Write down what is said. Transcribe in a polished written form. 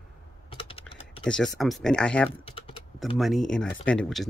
It's just I'm spending. I have the money and I spend it, which is